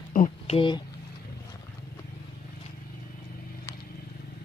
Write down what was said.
Okay.